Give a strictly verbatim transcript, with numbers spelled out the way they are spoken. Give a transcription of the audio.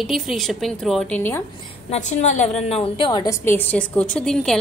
Eighty free shipping throughout India. నచ్చిన వాళ్ళు ఎవరన్నా ఉంటే ఆర్డర్స్ ప్లేస్ చేసుకోవచ్చు. దీనికి.